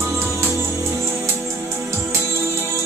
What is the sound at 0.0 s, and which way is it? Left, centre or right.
Music, right.